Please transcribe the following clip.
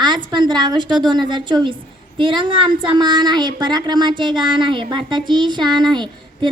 आज 15 ऑगस्ट 2024. तिरंगा आमचा मान आहे, पराक्रमाचे गान आहे, भारताची शान आहे.